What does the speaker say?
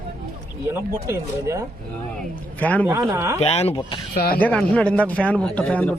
ఎనబుట్ట ఏంది అదే? ఫ్యాన్ బుట్ట. ఫ్యాన్ బుట్ట. అదే అంటున్నాడు ఇందాక, ఫ్యాన్ బుట్ట, ఫ్యాన్ బుట్ట.